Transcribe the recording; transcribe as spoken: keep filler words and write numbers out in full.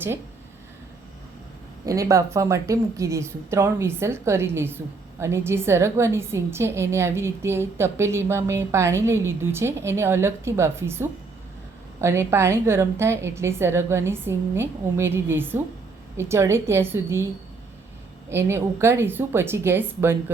છે. એને બાફવા માટે મૂકી દઈશું. ત્રણ વિસલ કરી લઈશું. અને જે સરગવાની સિંગ છે એને આવી રીતે તપેલીમાં મેં પાણી લઈ લીધું છે, એને અલગથી બાફીશું. અને પાણી ગરમ થાય એટલે સરગવાની સિંગને ઉમેરી દઈશું. એ ચડે ત્યાં સુધી એને ઉકાળીશું, પછી ગેસ બંધ.